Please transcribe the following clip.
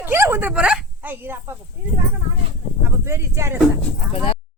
கீழே வந்துட போற. அப்ப பெரிய சேர்.